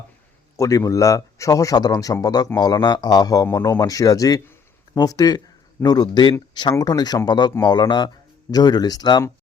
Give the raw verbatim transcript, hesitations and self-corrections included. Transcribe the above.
কলিমুল্লাহ, সহ সাধারণ সম্পাদক মাওলানা আ হ ম নোমান সিরাজী, মুফতি নুরুদ্দিন, সাংগঠনিক সম্পাদক মাওলানা জহিরুল ইসলাম।